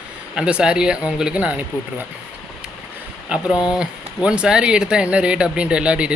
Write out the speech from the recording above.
அந்த சாரியை உங்களுக்கு நான் அனுப்பி விட்ருவேன். அப்புறம் ஒன் சாரீ எடுத்தால் என்ன ரேட் அப்படின்ற எல்லா டீட்டெயிலும்.